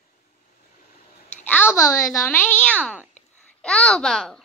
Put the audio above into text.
Elbow is on my hand. Elbow.